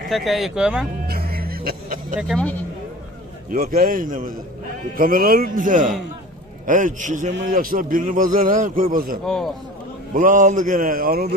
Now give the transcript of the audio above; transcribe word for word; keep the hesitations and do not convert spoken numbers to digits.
Teke ekomi? Tekemi? Yok hey ne? Kamera yok mu sen? Hey şişemi yaksa birini pazar ha koy pazar. Oo. Bulan aldı gene. Anı.